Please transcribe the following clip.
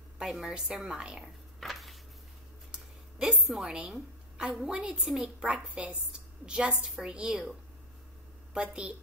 by Mercer Mayer. This morning, I wanted to make breakfast just for you, but the